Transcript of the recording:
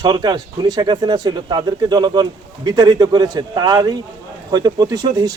সরকার খুনি শেখ হাসিনা ছিল, তাদেরকে জনগণ বিতাড়িত করেছে, তারই হয়তো প্রতিশোধ হিসেবে।